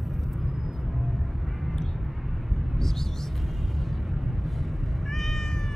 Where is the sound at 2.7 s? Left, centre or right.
Centre.